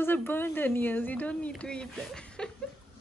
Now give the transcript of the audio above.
Those are burnt onions. You don't need to eat them.